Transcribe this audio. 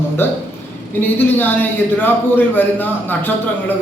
ഇനി ഇതിൽ ഞാൻ ഈ തുലാക്കൂറിൽ വരുന്ന നക്ഷത്രങ്ങൾ